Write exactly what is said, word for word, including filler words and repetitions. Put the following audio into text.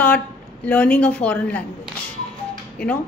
Start learning a foreign language, you know.